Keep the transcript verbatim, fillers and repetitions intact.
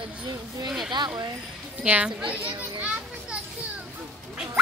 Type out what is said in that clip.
Doing it that way. Yeah.